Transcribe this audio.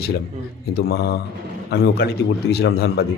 ছিলাম, কিন্তু মা, আমি ওকালতি পড়তে গেছিলাম ধানবাদে।